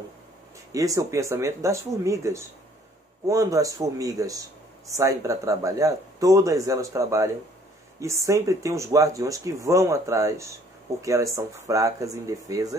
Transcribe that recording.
Esse é o pensamento das formigas. Quando as formigas saem para trabalhar, todas elas trabalham e sempre tem os guardiões que vão atrás, porque elas são fracas, indefesas.